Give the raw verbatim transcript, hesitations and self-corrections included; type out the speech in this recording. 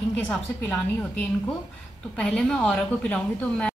के हिसाब से पिलानी होती है इनको। तो पहले मैं औरा को पिलाऊंगी। तो मैं।